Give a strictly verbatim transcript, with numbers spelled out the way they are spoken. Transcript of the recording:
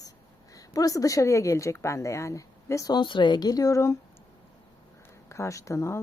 Burası dışarıya gelecek bende yani. Ve son sıraya geliyorum. Karşıdan aldım.